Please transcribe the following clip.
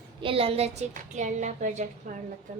ಇಲ್ಲಂದ್ರೆ ಚಿಕ್ಕ ಅಣ್ಣ ಪ್ರಾಜೆಕ್ಟ್ ಮಾಡ್ಲತ್ತನ.